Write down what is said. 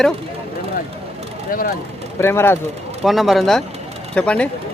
Premaraju. Phone number ఉందా చెప్పండి.